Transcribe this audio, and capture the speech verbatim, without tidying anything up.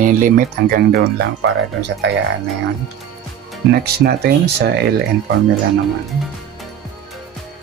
Yung limit hanggang doon lang para doon sa tayaan na yun. Next natin sa L N formula naman.